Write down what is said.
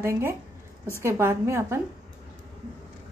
देंगे। उसके बाद में अपन।